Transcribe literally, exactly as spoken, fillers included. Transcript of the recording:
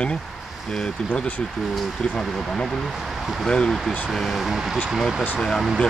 Την πρόταση του Τρύφωνα του Παπανόπουλου, του Προέδρου της Δημοτικής Κοινότητας Αμυνταίων.